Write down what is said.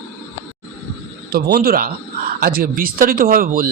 তো বন্ধুরা, আজকে বিস্তারিতভাবে বললাম।